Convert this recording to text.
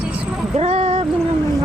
Grabe naman.